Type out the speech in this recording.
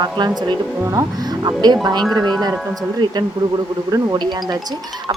பார்க்கலான்னு சொல்லிட்டு போனோம். அப்படியே பயங்கர வெயிலாக இருக்குன்னு சொல்லிட்டு ரிட்டன் குடு குடு குடு குடுன்னு ஓடியாந்தாச்சு.